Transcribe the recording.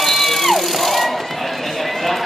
As they have just.